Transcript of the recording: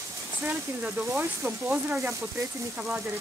S velikim zadovoljstvom pozdravljam potpredsjednika Vlade.